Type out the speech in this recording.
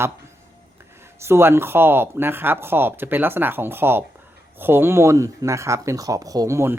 ส่วนขอบนะครับ ขอบจะเป็นลักษณะของขอบโค้งมนนะครับ เป็นขอบโค้งมน